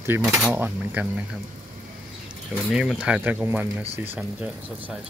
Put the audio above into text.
ตีมะพร้าวอ่อนเหมือนกันนะครับ แต่วันนี้มันถ่ายตอนกลางวันนะสีสันจะสดใส